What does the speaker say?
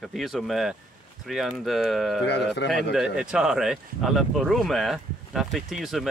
Φυτίζουμε 35 εκτάρες, αλλά μπορούμε να φυτίζουμε.